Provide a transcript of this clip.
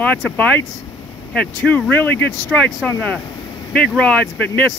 Lots of bites. Had two really good strikes on the big rods, but missed.